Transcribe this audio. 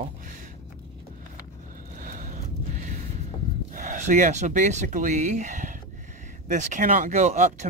So yeah, so basically this cannot go up to